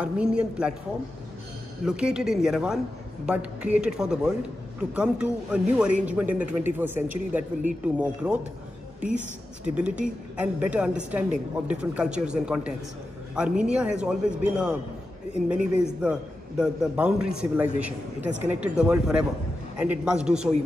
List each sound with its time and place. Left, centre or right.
0.0 s a man's voice: centre
1.9 s a man's voice: centre
9.8 s a man's voice: centre